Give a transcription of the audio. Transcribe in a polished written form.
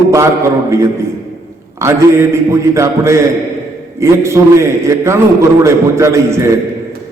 12 કરોડની હતી. આજે એ ડિપોઝિટ આપણે 191 કરોડે પહોંચાડી છે.